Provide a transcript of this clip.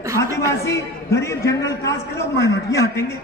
आदिवासी, गरीब, general caste के लोग, माइनॉरिटी, ये हटेंगे।